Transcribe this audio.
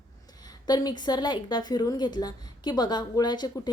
तर मिक्सरला एकदा फिरवून घेतलं की बघा गुळाचे कुठे.